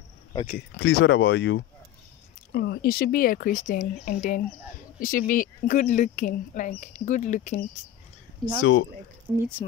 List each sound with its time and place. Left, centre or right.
0.5 s speech: left
8.5 s speech: left
9.6 s speech: centre